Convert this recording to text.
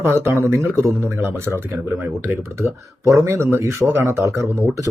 ഭാഗത്താണെന്ന് നിങ്ങൾക്ക് തോന്നുന്നു, നിങ്ങൾ ആ മത്സരാർത്ഥിക്ക് അനുകൂലമായി വോട്ട് രേഖപ്പെടുത്തുക. പുറമേ നിന്ന് ഈ ഷോ കാണാത്ത ആൾക്കാർ വന്ന് വോട്ട്.